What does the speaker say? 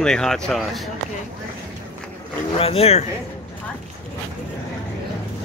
Hot sauce. Right there.